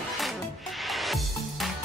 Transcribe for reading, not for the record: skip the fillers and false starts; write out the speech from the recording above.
(no speech)